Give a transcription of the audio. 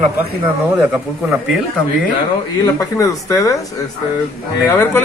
La página, ¿no? De Acapulco en la Piel también. Sí, claro. Y la página de ustedes, a ver cuál.